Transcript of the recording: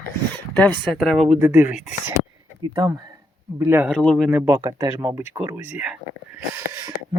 Те все треба буде дивитися. І там біля горловини бака теж, мабуть, корозія. Ну,